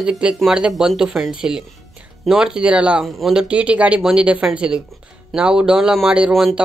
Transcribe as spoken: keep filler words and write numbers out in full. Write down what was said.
ಇದು ಕ್ಲಿಕ್ ಮಾಡಿದೆ ಬಂತು ಫ್ರೆಂಡ್ಸ್. ಇಲ್ಲಿ ನೋಡ್ತಿದ್ದೀರಲ್ಲ, ಒಂದು ಟಿ ಟಿ ಗಾಡಿ ಬಂದಿದೆ ಫ್ರೆಂಡ್ಸ್. ಇದು ನಾವು ಡೌನ್ಲೋಡ್ ಮಾಡಿರುವಂಥ.